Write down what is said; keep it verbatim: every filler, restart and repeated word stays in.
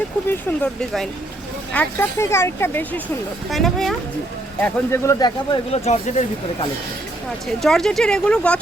খুবই সুন্দর ডিজাইন, একটা থেকে আরেকটা বেশি সুন্দর, তাই না ভাইয়া? জি। এখন যেগুলো দেখাবো এগুলো জর্জেটের ভিতরে কালেকশন। আচ্ছা, জর্জেটের এগুলো গজ।